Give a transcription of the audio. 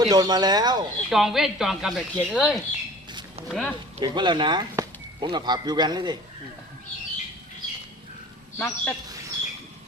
โดนมาแล้ว จองเวรจองกรรมแต่เขียดเอ้ย นะ ถึงมาแล้วนะ ผมน่ะผักปิวแวนเลยดิ มักแต่